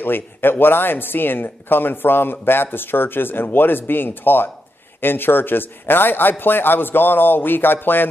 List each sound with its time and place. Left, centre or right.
0.0 s speech: left